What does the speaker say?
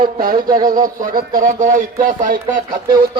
टाळीच्या गजरात स्वागत करा. जरा इतिहास ऐका. खाते.